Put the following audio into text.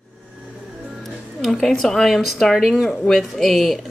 Okay, so I am starting with a